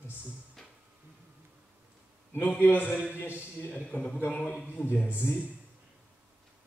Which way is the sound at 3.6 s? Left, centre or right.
Left.